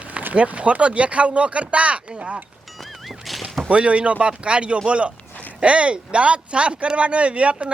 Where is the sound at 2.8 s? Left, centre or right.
Centre.